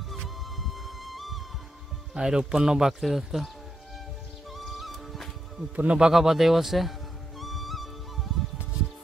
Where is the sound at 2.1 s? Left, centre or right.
Centre.